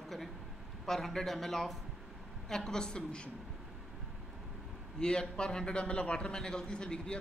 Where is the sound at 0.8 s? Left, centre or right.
Centre.